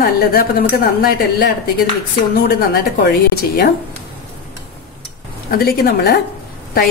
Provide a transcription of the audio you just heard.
നല്ലത്. അപ്പൊ നമുക്ക് നന്നായിട്ട് എല്ലായിടത്തേക്കും ഇത് മിക്സി ഒന്നുകൂടി നന്നായിട്ട് കുഴയുകയും ചെയ്യാം. അതിലേക്ക് നമ്മൾ